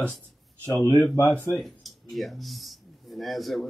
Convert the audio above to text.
Shall live by faith. Yes. And as it was.